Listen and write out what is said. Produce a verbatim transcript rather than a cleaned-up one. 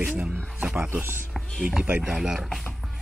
Ng sapatos, twenty-five dollar.